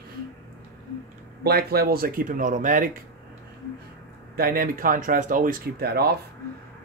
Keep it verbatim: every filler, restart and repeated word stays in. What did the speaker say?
Black levels, I keep them automatic. Dynamic contrast, always keep that off.